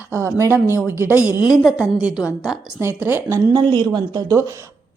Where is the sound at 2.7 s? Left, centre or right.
Right.